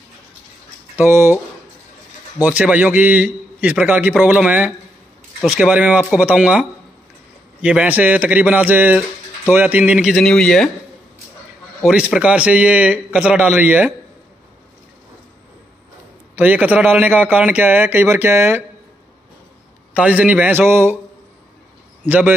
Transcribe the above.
तो बहुत से भाइयों की इस प्रकार की प्रॉब्लम है, तो उसके बारे में मैं आपको बताऊंगा। ये भैंस तकरीबन आज 2 या 3 दिन की जनी हुई है और इस प्रकार से ये कचरा डाल रही है। तो ये कचरा डालने का कारण क्या है, कई बार क्या है, ताज़ी जनी भैंस हो जब।